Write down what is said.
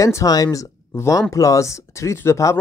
Then times 1 plus 3 to the power